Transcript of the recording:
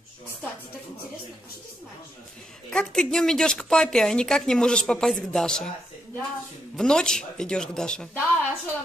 Кстати, так интересно, а что ты снимаешь? Как ты днем идешь к папе, а никак не можешь попасть к Даше? Да. В ночь идешь к Даше? Да, а что?